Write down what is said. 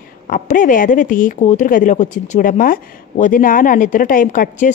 అప్పుడే వేదవతి కూతురు గదిలోకి వచ్చింది. చూడమ్మా, వదిన నా నిద్ర టైం కట్.